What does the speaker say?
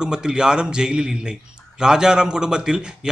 குடும்பத்தில் யாரும் ஜெயிலில் இல்லை. ராஜாராம் குடும்பத்தில்.